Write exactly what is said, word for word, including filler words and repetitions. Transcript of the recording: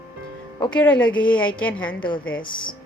Okay ra lagi, I can handle this.